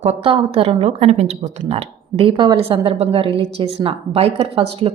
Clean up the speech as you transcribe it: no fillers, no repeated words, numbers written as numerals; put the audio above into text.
కొత్త అవతారంలో కనిపించబోతున్నారు. దీపావళి సందర్భంగా రిలీజ్ చేసిన biker first look.